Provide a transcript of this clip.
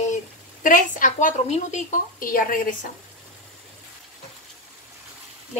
3 a 4 minuticos y ya regresamos.